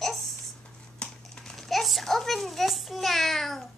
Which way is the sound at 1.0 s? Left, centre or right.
Left.